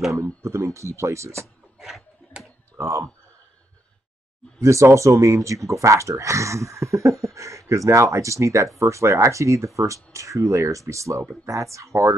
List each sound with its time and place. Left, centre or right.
0.1 s speech: right
1.8 s a sound: centre
2.8 s speech: right
4.6 s speech: right